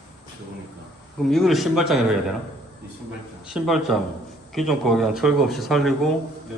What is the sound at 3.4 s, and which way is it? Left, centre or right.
A man's voice, centre.